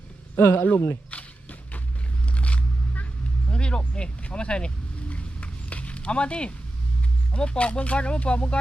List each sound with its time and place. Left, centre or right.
0.3 s speech: left
0.6 s a sound: left
3.5 s vehicle: left
7.3 s speech: left